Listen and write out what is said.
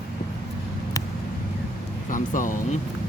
32